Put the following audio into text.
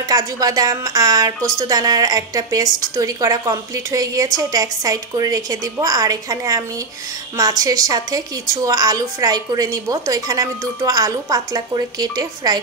কাজু বাদাম আর পোস্তদানার একটা পেস্ট তৈরি করা কমপ্লিট হয়ে গিয়েছে, এটা এক সাইড করে রেখে দিব। আর এখানে আমি মাছের সাথে কিছু আলু ফ্রাই করে নিব। তো এখানে আমি দুটো আলু পাতলা করে কেটে ফ্রাই